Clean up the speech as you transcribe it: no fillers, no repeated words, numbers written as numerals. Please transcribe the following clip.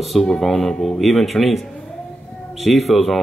Super vulnerable. Even Tranice, she feels vulnerable.